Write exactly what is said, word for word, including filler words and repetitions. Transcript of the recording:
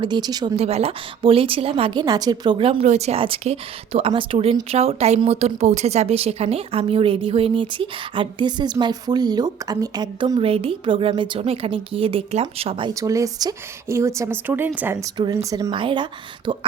দিয়েছি সন্ধেবেলা। বলেইছিলাম আগে নাচের প্রোগ্রাম রয়েছে আজকে, তো আমার স্টুডেন্টরাও টাইম মতন পৌঁছে যাবে সেখানে। আমিও রেডি হয়ে নিয়েছি। আর this is my full look. আমি একদম রেডি প্রোগ্রামের জন্য। এখানে গিয়ে দেখলাম সবাই চলে এসছে। এই হচ্ছে আমার স্টুডেন্টস অ্যান্ড স্টুডেন্টসের মায়েরা। তো।